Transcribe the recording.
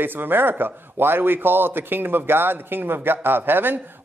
States of America. Why do we call it the kingdom of God, the kingdom of God, of heaven?